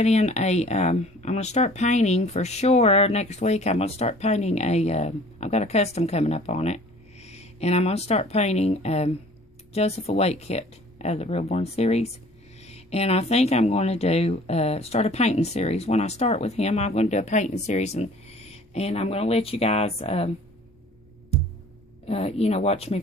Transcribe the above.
In a, I'm going to start painting for sure next week. I'm going to start painting a, I've got a custom coming up on it, and I'm going to start painting Joseph Awake kit out of the Realborn series. And I think I'm going to do, start a painting series. When I start with him, I'm going to do a painting series, and I'm going to let you guys, you know, watch me.